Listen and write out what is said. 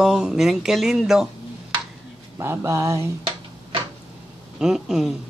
Miren qué lindo. Bye bye.